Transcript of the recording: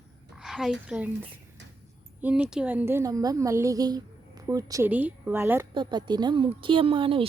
Hi friends, இன்றைக்கி வந்து நம்ம மல்லிகை பூச்செடி வளர்ப்பை பற்றின முக்கியமான.